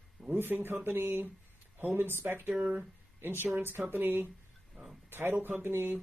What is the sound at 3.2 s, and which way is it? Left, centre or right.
A woman's voice, right.